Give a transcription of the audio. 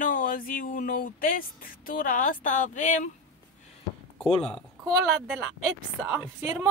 Nouă zi, un nou test. Tura asta avem Cola. Cola de la EPSA, firmă.